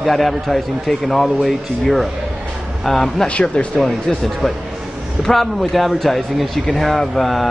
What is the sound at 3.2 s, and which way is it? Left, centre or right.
Speech, left.